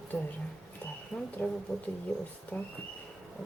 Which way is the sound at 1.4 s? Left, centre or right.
Centre.